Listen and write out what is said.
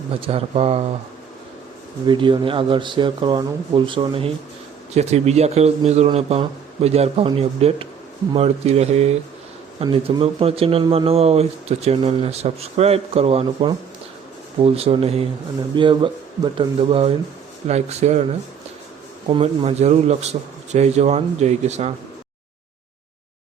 બજાર ભાવ. વિડીયોને આગળ શેર કરવાનું ભૂલશો નહીં, જેથી બીજા ખેડૂત મિત્રોને પણ બજાર ભાવની અપડેટ મળતી રહે. અને તમે પણ ચેનલમાં નવા હોય તો ચેનલને સબસ્ક્રાઈબ કરવાનું પણ ભૂલશો નહીં અને બે બટન દબાવીને લાઇક, શેર અને કોમેન્ટમાં જરૂર લખશો. જય જવાન, જય કિસાન.